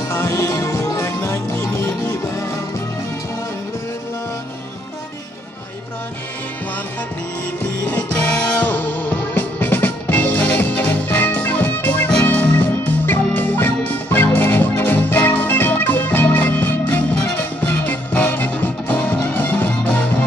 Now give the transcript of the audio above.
ไปอยู่แห่งไหนไม่มีวี่แววช่างเลือนลาง รักที่ไทยปราณีความภักดีที่ให้เจ้า